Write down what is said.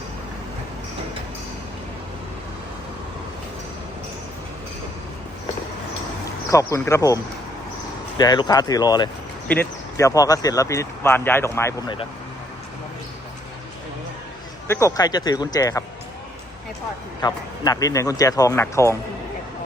ขอบคุณครับผม เดี๋ยวให้ลูกค้าถือรอเลยพี่นิดเดี๋ยวพอก็เสร็จแล้วพี่นิดวานย้ายดอกไม้ผมหน่อยนะ พี่กบใครจะถือกุญแจครับ ให้พ่อถือ ครับ หนักนิดหนึ่งกุญแจทองหนักทอง